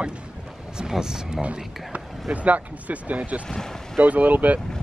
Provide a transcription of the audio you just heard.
Spasmodic. It's not consistent, it just goes a little bit.